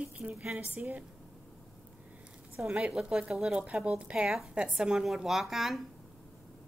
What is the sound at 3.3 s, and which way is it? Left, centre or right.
A woman's voice, centre.